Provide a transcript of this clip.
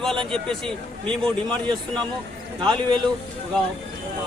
ఇవ్వాలని చెప్పేసి మేము డిమాండ్ చేస్తున్నాము. 4000 ఒక.